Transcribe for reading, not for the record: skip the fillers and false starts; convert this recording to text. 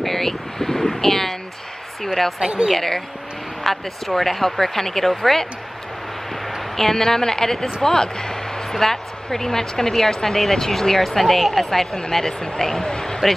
And see what else I can get her at the store to help her kind of get over it. And then I'm gonna edit this vlog. So that's pretty much gonna be our Sunday. That's usually our Sunday aside from the medicine thing. But it's